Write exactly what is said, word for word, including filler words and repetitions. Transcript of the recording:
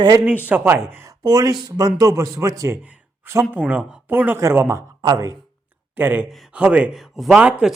શહેરની સફાઈ પોલીસ બંદોબસ્ત વચ્ચે સંપૂર્ણ પૂર્ણ કરવામાં આવી. ત્યારે હવે વાત.